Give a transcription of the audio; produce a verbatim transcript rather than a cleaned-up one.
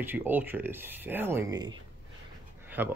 H E Ultra is failing me. Have an